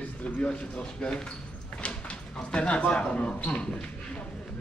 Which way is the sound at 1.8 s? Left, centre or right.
Left.